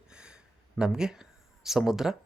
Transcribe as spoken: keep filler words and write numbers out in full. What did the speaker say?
ನಮಗೆ ಸಮುದ್ರ.